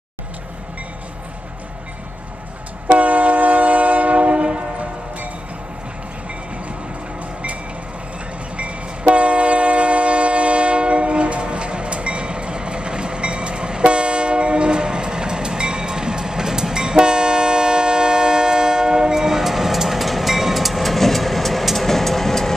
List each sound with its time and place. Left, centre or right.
2.9 s train: right
8.5 s train: right; by 21.6 s centre
21.7 s vehicle: centre